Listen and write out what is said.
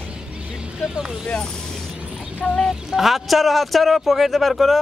হাত ছাড়ো, হাত ছাড়ো, পকেটে বার করো।